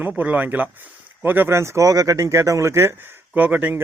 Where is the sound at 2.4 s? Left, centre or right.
Right.